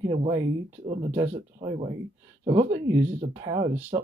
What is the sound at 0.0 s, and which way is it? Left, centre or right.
Speech, centre.